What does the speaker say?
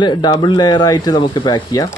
Double ലെയറായിട്ട് നമുക്ക് pack ചെയ്യാം.